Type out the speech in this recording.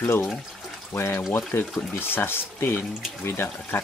Flow where water could be sustained without a cut.